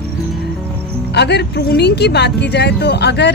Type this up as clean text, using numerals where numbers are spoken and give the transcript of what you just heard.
अगर प्रूनिंग की बात की जाए तो अगर